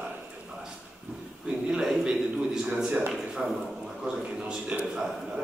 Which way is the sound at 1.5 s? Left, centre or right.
Centre.